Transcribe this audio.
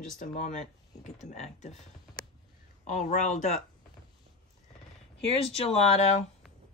Just a moment, get them active. All riled up. Here's Gelato.